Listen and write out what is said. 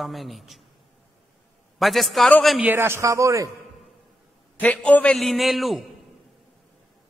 Ամեն ինչ։ Բայց ես կարող եմ երաշխավորել, թե ով է լինելու